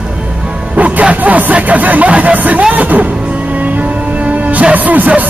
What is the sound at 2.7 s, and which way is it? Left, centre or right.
Music, right.